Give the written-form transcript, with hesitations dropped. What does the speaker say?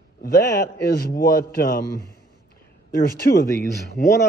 That is what, there's two of these. One